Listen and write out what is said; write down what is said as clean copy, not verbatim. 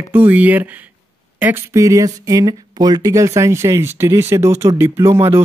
2 year experience in political science या history से दोस्तों डिप्लोमा।